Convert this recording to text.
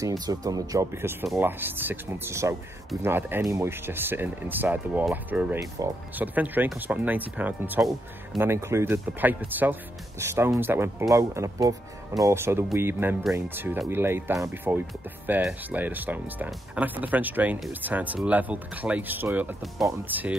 Seems to have done the job because for the last 6 months or so we've not had any moisture sitting inside the wall after a rainfall. So the French drain cost about £90 in total, and that included the pipe itself, the stones that went below and above, and also the Weave membrane too that we laid down before we put the first layer of stones down. And after the French drain, it was time to level the clay soil at the bottom tier.